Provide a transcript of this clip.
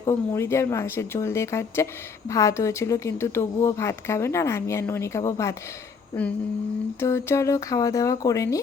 মুড়ি দিয়ে আর মাংসের ঝোল দিয়ে খাচ্ছে। ভাত হয়েছিল কিন্তু তবুও ভাত খাবে না, আর আমি আর ননি খাবো ভাত। তো চলো খাওয়া দাওয়া করে নিই।